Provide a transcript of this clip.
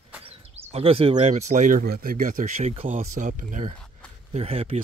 I'll go through the rabbits later, but they've got their shade cloths up and they're happy.